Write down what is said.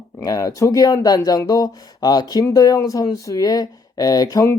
조계현 단장도 김도영 선수의 경기.